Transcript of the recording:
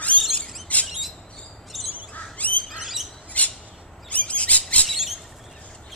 (no speech)